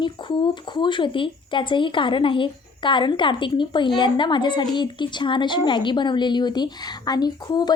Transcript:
मी खूप खुश होती. त्याचंही कारण आहे, कारण कार्तिकनी पहिल्यांदा माझ्यासाठी इतकी छान अशी मॅगी बनवलेली होती आणि खूप.